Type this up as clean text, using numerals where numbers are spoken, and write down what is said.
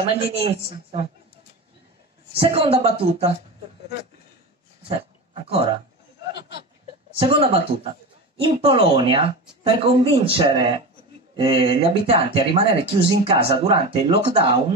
Ma gli inizi, insomma. Seconda battuta. Ancora. Seconda battuta. In Polonia, per convincere gli abitanti a rimanere chiusi in casa durante il lockdown,